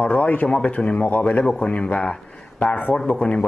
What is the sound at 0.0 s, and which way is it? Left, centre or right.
Speech, left.